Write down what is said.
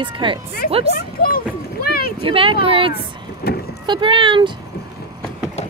These carts. Whoops. You're backwards. Flip around.